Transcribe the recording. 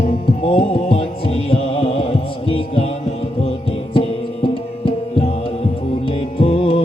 মৌমাছি আজ কি গান ধরেছে, লাল ফুলে।